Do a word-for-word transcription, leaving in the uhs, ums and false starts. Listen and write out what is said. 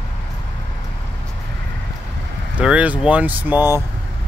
There is one small